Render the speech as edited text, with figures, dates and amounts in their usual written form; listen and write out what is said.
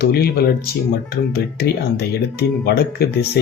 தொழில் வளர்ச்சி மற்றும் வெற்றி அந்த இடத்தின் வடக்கு திசை.